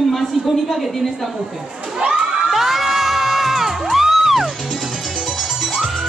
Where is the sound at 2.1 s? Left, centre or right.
Centre.